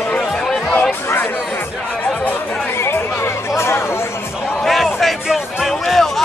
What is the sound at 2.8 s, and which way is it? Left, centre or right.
Chatter, left.